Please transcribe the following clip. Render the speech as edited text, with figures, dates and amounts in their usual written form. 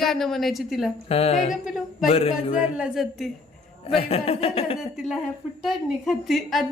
गाणं म्हणायची तिला. काय ग पिलू, बाई बाजारला जाते, बाई बाजारला जाते, लाह्या फुटाणे खाती.